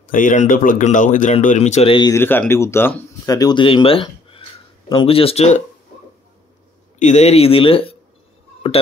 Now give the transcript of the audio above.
ഈ രണ്ട് പ്ലഗ് ഉണ്ടാവും. ഇത് രണ്ടും ഒരുമിച്ച് ഒരേ രീതിയിൽ കറണ്ട് കുത്തുക. കറണ്ട് കുത്തി കഴിയുമ്പോൾ നമുക്ക് ജസ്റ്റ് ഇതേ രീതിയിൽ.